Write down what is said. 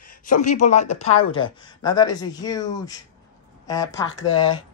Some people like the powder. Now that is a huge pack there.